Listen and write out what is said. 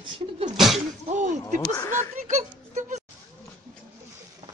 О, ты посмотри, как ты.